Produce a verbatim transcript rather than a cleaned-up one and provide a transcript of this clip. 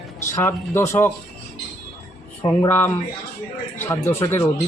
সাত দশক সংগ্রাম, সাত দশকের অধিক।